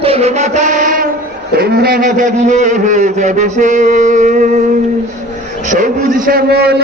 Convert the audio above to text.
তোলো মাথা, তোমরা না জাগিলে হয়ে যাবে শেষ। সবুজ শ্যামল।